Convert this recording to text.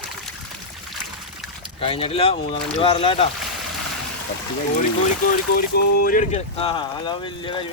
കഴിഞ്ഞിട്ടില്ല, മൂന്നാലഞ്ച് വാറല്ലാട്ടാ. കോരി കോരി കോരി കോരി കോരി എടുക്ക. ആ, നല്ല വലിയ.